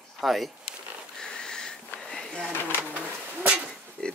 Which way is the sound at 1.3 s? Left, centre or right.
Centre.